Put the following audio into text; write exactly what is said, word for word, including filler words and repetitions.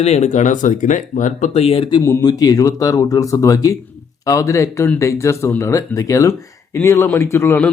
ാണ് കാണാൻ സാധിക്കുന്നത്. നാൽപ്പത്തി അയ്യായിരത്തി മുന്നൂറ്റി എഴുപത്തി ആറ് വോട്ടുകൾ സ്വന്തമാക്കി ആദില ഏറ്റവും ഡേഞ്ചർ സോണിലാണ്. എന്തൊക്കെയാലും ഇനിയുള്ള മണിക്കൂറുകളാണ്.